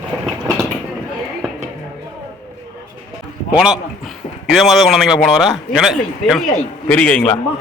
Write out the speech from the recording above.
போனோம் இதே மாதிரி தான் கொண்டாந்தீங்களா போன வாரம்? என்ன பெரிய கைங்களா?